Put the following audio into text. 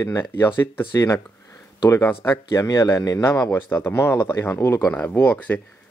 Sinne. Ja sitten siinä tuli kans äkkiä mieleen, niin nämä vois täältä maalata ihan ulkonäön vuoksi.